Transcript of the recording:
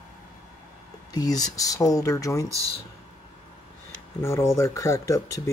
These solder joints are not all they're cracked up to be.